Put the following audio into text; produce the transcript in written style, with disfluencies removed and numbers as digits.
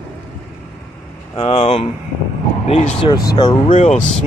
These just are real